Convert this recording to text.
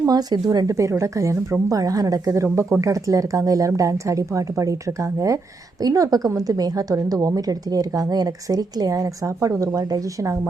சித்து ரெண்டு பேரோட கல்யாணம் ரொம்ப அழகாக நடக்குது. ரொம்ப கொண்டாட்டத்தில் இருக்காங்க. எல்லாரும் டான்ஸ் ஆடி பாட்டு பாடிட்டு இருக்காங்க. இன்னொரு பக்கம் வந்து மேகா தொடர்ந்து வாமிட் எடுத்துகிட்டே இருக்காங்க. எனக்கு செரிக்கலையா, எனக்கு சாப்பாடு வந்து ஒரு மாதிரி டைஜஷன் ஆக.